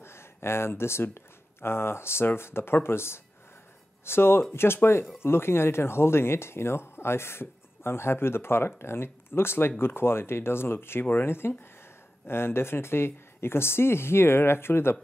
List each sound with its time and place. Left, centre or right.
0.0 s speech: left